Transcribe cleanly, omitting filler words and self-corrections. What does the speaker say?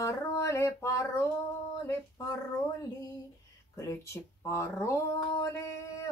Пароли, пароли, пароли, ключи, пароли.